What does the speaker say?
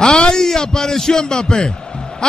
Ahí apareció Mbappé.